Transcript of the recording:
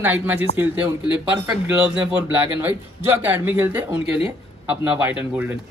Night matches खेलते हैं उनके लिए परफेक्ट ग्लव्स हैं for black and white. जो अकेडमी खेलते हैं उनके लिए अपना white and golden.